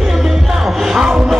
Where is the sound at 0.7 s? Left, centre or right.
Centre.